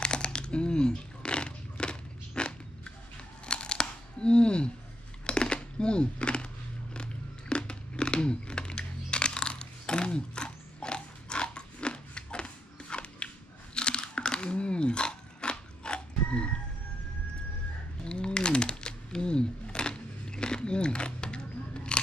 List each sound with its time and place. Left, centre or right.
0.0 s a sound: left
13.7 s crunch: left
18.0 s typing: left
21.9 s chewing: left